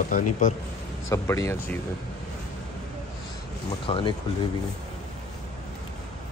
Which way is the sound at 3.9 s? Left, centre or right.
Centre.